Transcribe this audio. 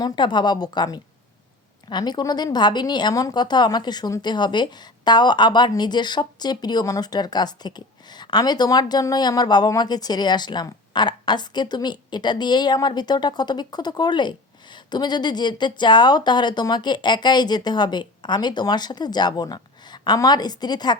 এমনটা ভাবা বোকামি। আমি কোনোদিন ভাবিনি এমন কথা আমাকে শুনতে হবে, তাও আবার নিজের সবচেয়ে প্রিয় মানুষটার কাছ থেকে। আমি তোমার জন্যই আমার বাবা মাকে ছেড়ে আসলাম, আর আজকে তুমি এটা দিয়েই আমার ভিতরটা ক্ষতবিক্ষত করলে। তুমি যদি যেতে চাও তাহলে তোমাকে একাই যেতে হবে, আমি তোমার সাথে যাব না। আমার স্ত্রী থাক।